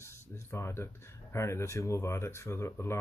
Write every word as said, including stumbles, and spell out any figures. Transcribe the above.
This viaduct. Apparently there are two more viaducts further up the line.